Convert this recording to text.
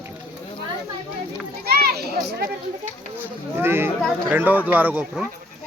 ఇది రెండవ ద్వార గోపురం.